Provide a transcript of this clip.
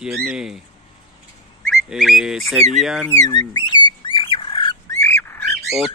Tiene, serían